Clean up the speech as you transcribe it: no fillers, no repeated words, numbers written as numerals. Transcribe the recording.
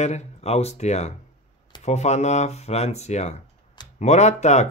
Austria. Fofana, Francja. Morata,